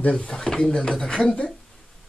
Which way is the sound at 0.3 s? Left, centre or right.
Centre.